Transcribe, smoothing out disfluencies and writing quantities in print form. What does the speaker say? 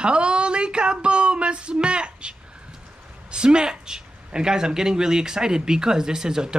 Holy kaboom, a smash! Smash! And guys, I'm getting really excited because this is a